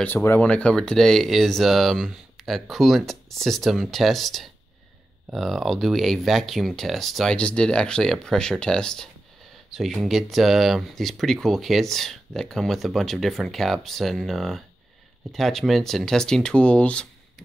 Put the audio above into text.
So what I want to cover today is a coolant system test. I'll do a vacuum test. So I just did actually a pressure test. So you can get these pretty cool kits that come with a bunch of different caps and attachments and testing tools.